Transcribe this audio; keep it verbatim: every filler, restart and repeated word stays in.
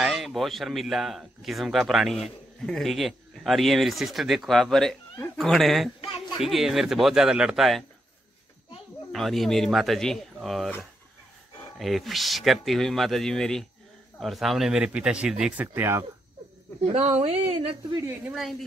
है, बहुत शर्मीला किस्म का प्राणी है, ठीक है। और ये मेरी सिस्टर देखो आप, अरे कौन है, ठीक है, ये मेरे से बहुत ज़्यादा लड़ता है। और ये मेरी माता जी, और ये करती हुई माता जी मेरी, और सामने मेरे पिताश्री देख सकते हैं आप। बनाओ।